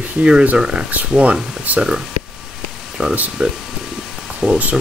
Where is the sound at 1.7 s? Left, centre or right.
Right.